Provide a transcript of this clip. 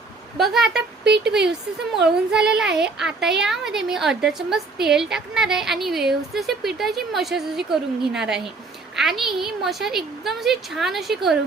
बघा, आता पीठ व्यवस्थित मळून झालेलं आहे. आता यामध्ये मी अर्धा चमच तेल टाकणार आहे आणि व्यवस्थित अशी पिठाची मशाज अशी करून घेणार आहे आणि ही मशाज एकदम अशी छान अशी करून.